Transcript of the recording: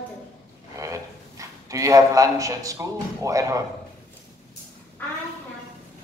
Good. Do you have lunch at school or at home? I have.